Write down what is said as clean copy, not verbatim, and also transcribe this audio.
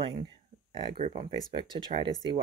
Group on Facebook to try to see what